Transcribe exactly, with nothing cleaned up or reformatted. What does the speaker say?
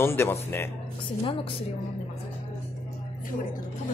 飲んでますね。薬、何の薬を飲んでますか？